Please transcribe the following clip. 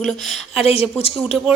আর এই যে পুচকি উঠে পড়।